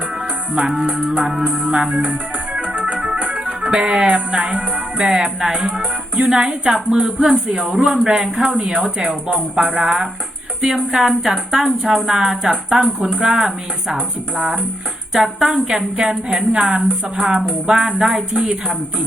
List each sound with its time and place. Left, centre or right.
0.9 s music: right
1.2 s speech: centre
2.0 s music: right
2.9 s organ: right
3.4 s speech: centre
5.6 s music: right
6.2 s speech: centre
15.5 s speech: centre